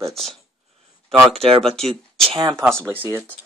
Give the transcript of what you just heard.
Bit dark there, but you can possibly see it.